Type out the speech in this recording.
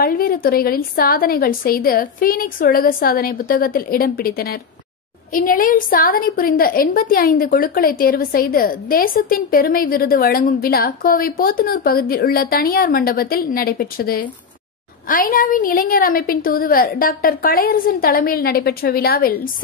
பல்வேறு துறைகளில் சாதனைகள் செய்து பீனிக்ஸ் உலக சாதனை புத்தகத்தில் இடம் பிடித்தனர். இந்நிலையில் சாதனை புரிந்த 85 குழுக்களை தேர்வு செய்து தேசத்தின் பெருமை விருது வழங்கும் விழா கோவை போத்தனூர் பகுதியில் உள்ள தனியார் மண்டபத்தில் நடைபெற்றது. ஐநாவின் இளைஞர் அமைப்பின் தூதுவர் டாக்டர் கலையரசன் தலைமையில் நடைபெற்ற விழாவில்.